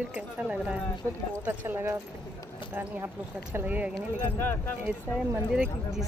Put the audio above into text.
कैसा लग रहा है? हमको तो बहुत अच्छा लगा, पता नहीं आप लोग को अच्छा लगेगा कि नहीं, लेकिन ऐसा है मंदिर है कि जिस।